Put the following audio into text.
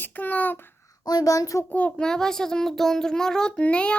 Aşkına. Ay ben çok korkmaya başladım. Bu dondurma Rod ne ya?